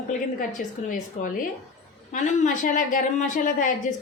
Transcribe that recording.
ముక్కల కింద కట్ చేసుకుని వేసుకోవాలి. మనం గరం మసాలా తయారు.